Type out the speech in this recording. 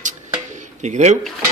Take it out.